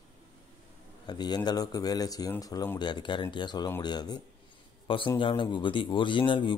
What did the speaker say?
அது எந்த அளவுக்கு வேலை செய்யும்னு சொல்ல முடியாது, கேரண்டியாக சொல்ல முடியாது. பசுஞ்சாண விபூதி ஒரிஜினல்.